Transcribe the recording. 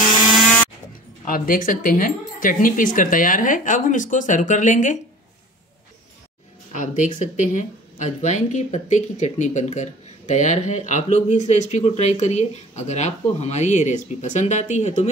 आप देख सकते हैं चटनी पीस कर तैयार है। अब हम इसको सर्व कर लेंगे। आप देख सकते हैं अजवाइन के पत्ते की चटनी बनकर तैयार है। आप लोग भी इस रेसिपी को ट्राई करिए। अगर आपको हमारी ये रेसिपी पसंद आती है तो।